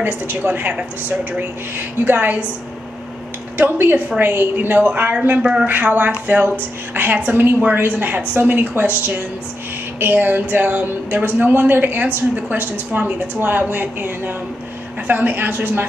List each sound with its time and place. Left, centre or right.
0.0 s a woman's voice: right
3.5 s a woman's voice: right
5.4 s speech: centre
5.7 s a woman's voice: right
7.3 s a woman's voice: right